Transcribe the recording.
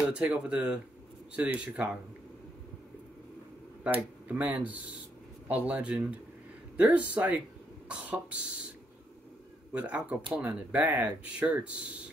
To take over the city of Chicago. Like, the man's a legend. There's like cups with Al Capone on it, bags, shirts.